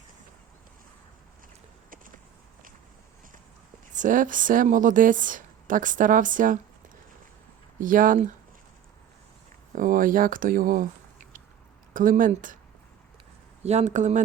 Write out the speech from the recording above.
Це все молодець. Так старався Ян. О, як то його? Климент. Ян Климент.